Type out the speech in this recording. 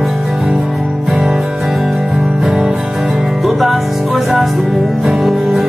Todas as coisas do mundo.